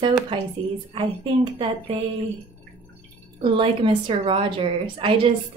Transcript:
So Pisces, I think that they like Mr. Rogers.